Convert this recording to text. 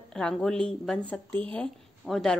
रंगोली बन सकती है और।